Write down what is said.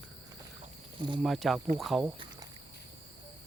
มองมาจากภูเขา